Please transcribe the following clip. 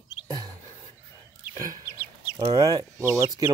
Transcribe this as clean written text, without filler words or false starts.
All right, well, let's get